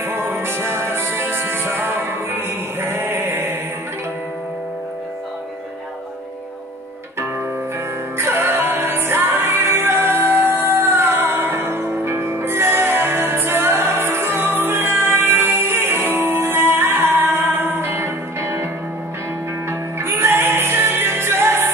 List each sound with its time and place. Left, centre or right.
0.0 s music: right
8.2 s music: right
19.7 s music: right